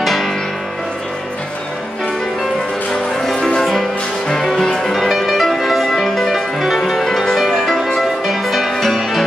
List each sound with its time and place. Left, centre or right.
0.0 s music: centre
3.3 s music: centre
4.9 s music: centre